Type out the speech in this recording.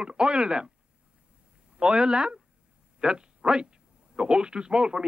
Oil lamp. Oil lamp? That's right. The hole's too small for me.